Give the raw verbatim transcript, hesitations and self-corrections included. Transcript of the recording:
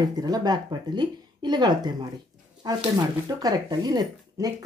ಇರ್ತೀರಲ್ಲ back ಪಾರ್ಟಲ್ಲಿ, ಇಲ್ಲಿಗೆ ಅಳತೆ ಮಾಡಿ. ಅಳತೆ ಮಾಡಿಬಿಟ್ಟು ಕರೆಕ್ಟಾಗಿ ನೆಕ್ ನೆಕ್.